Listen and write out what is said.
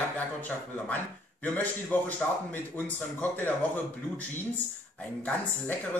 Bergwirtschaft Wildermann. Wir möchten die Woche starten mit unserem Cocktail der Woche Blue Jeans. Ein ganz leckeres